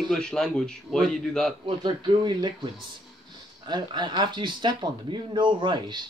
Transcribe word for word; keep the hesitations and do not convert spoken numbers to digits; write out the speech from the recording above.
English language. Why do you do that? With their gooey liquids. And, and after you step on them, you have no right.